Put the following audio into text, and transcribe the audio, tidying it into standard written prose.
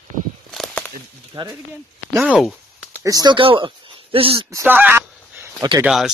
Did you cut it again? No. It's still going. This is... Stop! Okay, guys.